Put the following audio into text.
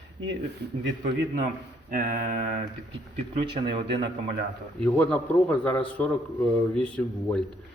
І відповідно підключений один акумулятор. Його напруга зараз 48 вольт.